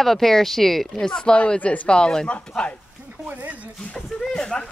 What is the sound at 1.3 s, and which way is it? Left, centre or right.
Speech, left.